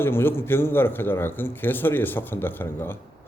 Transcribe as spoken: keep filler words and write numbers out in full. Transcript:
무조건 병원 가라 하잖아. 그건 개소리에 속한다 하는 거.